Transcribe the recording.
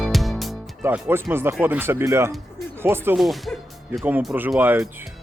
Так, ось ми знаходимося біля хостелу, в якому проживають.